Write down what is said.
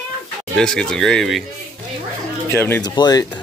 Biscuits and gravy. Kev needs a plate.